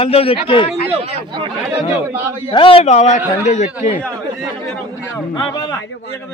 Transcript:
Khandev जक्के। ए बाबा Khandev जक्के।